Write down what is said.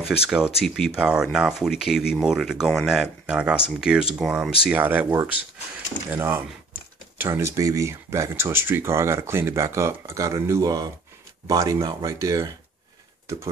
5th scale TP power 940 kV motor to go in that. And I got some gears to go on. I'm gonna see how that works. And turn this baby back into a street car. I gotta clean it back up. I got a new body mount right there to put.